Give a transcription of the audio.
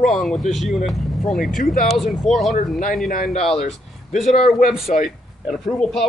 Wrong with this unit for only $2,499. Visit our website at